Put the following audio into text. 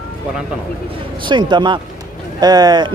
49. Senta, ma